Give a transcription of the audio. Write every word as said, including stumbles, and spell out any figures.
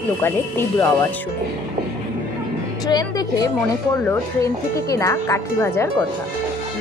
লোকালের তীব্র আওয়াজ শুনে। ট্রেন দেখে মনে পড়ল ট্রেন থেকে কেনা কাঠি ভাজার কথা।